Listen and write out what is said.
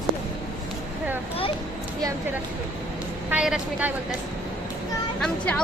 ही आमची रश्मी. हाय रश्मी, काय बोलतास? आमची.